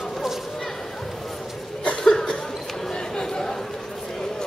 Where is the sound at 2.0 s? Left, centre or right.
Left.